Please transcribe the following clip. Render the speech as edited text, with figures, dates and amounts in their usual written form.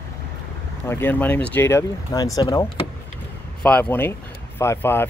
Again, my name is JW, 970-518-55.